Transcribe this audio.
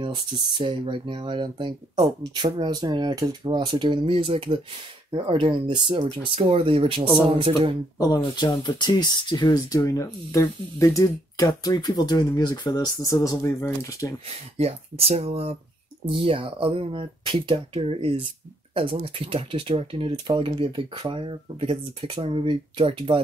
Else to say right now, I don't think. Oh, Trent Reznor and Atticus Ross are doing the music, are doing this original score, the original songs are doing... Along with Jon Batiste, who is doing it. They did got three people doing the music for this, so this will be very interesting. Yeah, so, yeah, other than that, Pete Docter is... As long as Pete Docter's directing it, it's probably going to be a big crier, because it's a Pixar movie directed by